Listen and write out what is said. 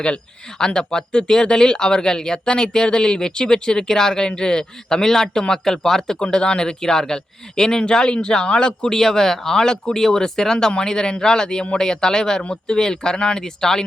அந்த 10 தேர்தலில் அவர்கள் எத்தனை தேர்தலில் வெற்றி பெற்றிருக்கிறார்கள் என்று தமிழ்நாட்டு மக்கள் பார்த்து கொண்டுதான் இருக்கிறார்கள். ஏனென்றால் இன்று ஆளக்கூடிய ஒரு சிறந்த மனிதர் என்றால் அது எம்முடைய தலைவர் முத்துவேல் கருணாநிதி ஸ்டாலின்.